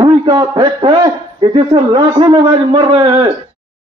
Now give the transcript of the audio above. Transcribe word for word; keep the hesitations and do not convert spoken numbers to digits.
सुई का इफेक्ट है कि जिससे लाखों लोग आज मर रहे हैं।